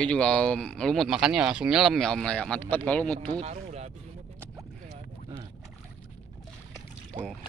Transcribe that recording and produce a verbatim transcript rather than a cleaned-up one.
Ini juga Om, lumut makannya langsung nyelam ya Om lah ya. Mantap kalau lumut tuh. Tuh.